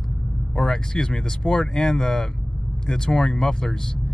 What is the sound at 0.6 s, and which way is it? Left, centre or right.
Speech, centre.